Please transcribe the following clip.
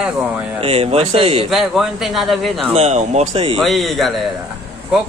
Vergonha. É, mostra aí. Vergonha não tem nada a ver, não. Não, mostra aí. Olha aí, galera.